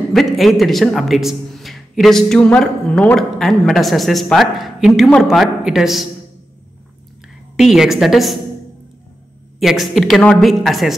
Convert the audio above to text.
With 8th edition updates. It is tumor, node and metastasis part. In tumor part, it is TX, that is X, it cannot be assessed.